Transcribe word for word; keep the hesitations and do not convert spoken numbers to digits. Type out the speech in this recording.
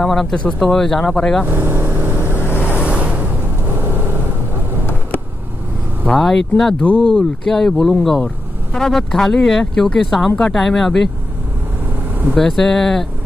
आराम से सुस्त हुए जाना पड़ेगा। भाई इतना धूल क्या ही बोलूँगा। और थोड़ा बहुत खाली है क्योंकि शाम का टाइम है अभी। वैसे।